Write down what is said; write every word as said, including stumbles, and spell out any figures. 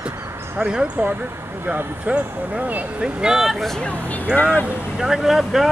Howdy, howdy, partner. In God we trust. Why not? Think love. Loves you. God, you gotta love God.